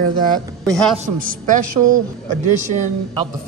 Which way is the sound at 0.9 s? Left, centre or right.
Right.